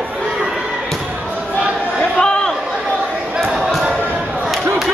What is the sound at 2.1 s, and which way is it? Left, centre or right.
Chatter, centre.